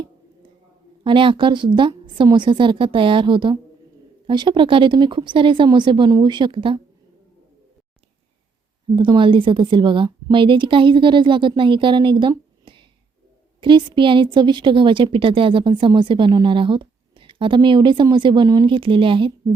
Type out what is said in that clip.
आणि आकारसुद्धा समोस्यासारखा तयार होतो. अशा प्रकारे तुम्ही खूप सारे समोसे बनवू शकता. आता तुम्हाला दिसत असेल बघा, मैद्याची काहीच गरज लागत नाही, कारण एकदम क्रिस्पी आणि चविष्ट गव्हाच्या पिठाचे आज आपण समोसे बनवणार आहोत. आता मी एवढे समोसे बनवून घेतलेले आहेत.